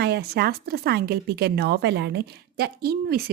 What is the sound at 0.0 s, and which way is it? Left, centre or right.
A woman's voice, right.